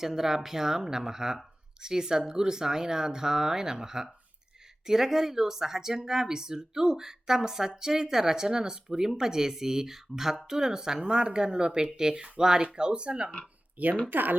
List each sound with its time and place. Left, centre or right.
0.0 s speech: centre; by 13.3 s right
14.1 s speech: right